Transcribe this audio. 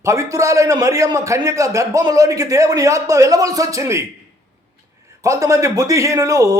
పవిత్రురాలైన మరియమ్మ కన్యక గర్భములోనికి దేవుని ఆత్మ వెళ్ళవలసి వచ్చింది. కొంతమంది బుద్ధిహీనులు.